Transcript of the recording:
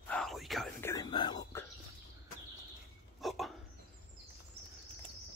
Ah, look, you can't even get in there, look. Look.